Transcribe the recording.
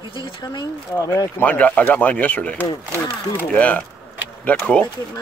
You think it's coming? Oh man, come on. I got mine yesterday. For people, Yeah. Isn't that cool?